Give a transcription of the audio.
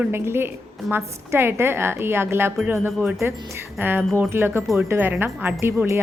ഉണ്ടെങ്കിൽ മസ്റ്റായിട്ട് ഈ അകലാപ്പുഴ ഒന്ന് പോയിട്ട് ബോട്ടിലൊക്കെ പോയിട്ട് വരണം. അടിപൊളി.